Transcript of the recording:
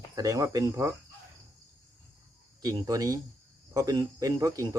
แสดงว่าเป็นเพราะ กิ่งตัวนี้พอเป็นเพราะกิ่งตัว